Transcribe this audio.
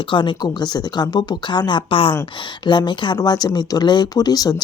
กรในกลุ่มเกษตรกรผู้ปลูกข้าวนาปัง และไม่คาดว่าจะมีตัวเลขผู้ที่สน